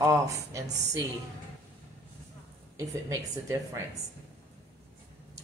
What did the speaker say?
Off and see if it makes a difference.